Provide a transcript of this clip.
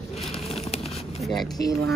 We got key lime.